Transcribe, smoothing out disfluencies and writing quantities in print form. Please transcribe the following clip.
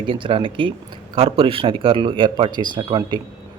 తగ్గించడానికి కార్పొరేషన్ అధికారులు ఏర్పాటు చేసినటువంటి.